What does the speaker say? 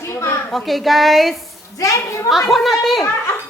Okay, guys. Ako na, te.